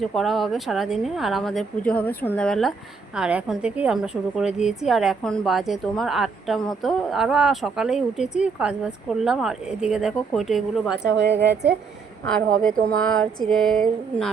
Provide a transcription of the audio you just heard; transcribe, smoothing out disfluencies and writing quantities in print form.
করা হবে সারাদিনে, আর আমাদের পুজো হবে সন্ধ্যাবেলা। আর এখন থেকেই আমরা শুরু করে দিয়েছি। আর এখন বাজে তোমার 8টা মতো। আরও সকালেই উঠেছি, কাজ বাজ করলাম। আর এদিকে দেখো খইটইগুলো বাছা হয়ে গেছে। আর হবে তোমার চিড়ের।